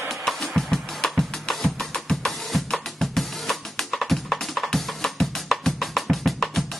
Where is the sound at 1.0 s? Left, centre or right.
Centre.